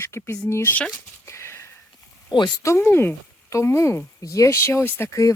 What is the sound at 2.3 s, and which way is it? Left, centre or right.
Speech, left.